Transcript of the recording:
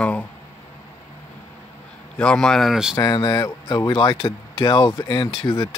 Y'all might understand that we like to delve into the